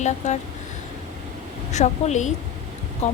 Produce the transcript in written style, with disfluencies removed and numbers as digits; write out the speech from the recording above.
এলাকার সকলেই কম।